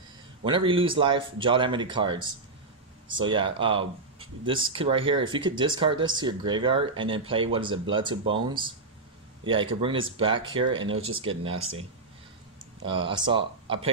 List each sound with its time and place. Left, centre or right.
0.4 s speech: centre
12.8 s speech: centre